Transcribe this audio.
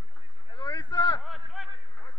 Eloisa!